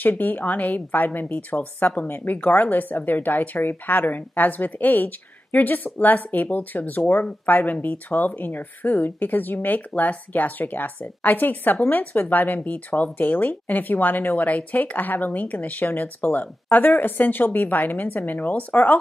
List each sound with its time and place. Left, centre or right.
0.0 s speech: left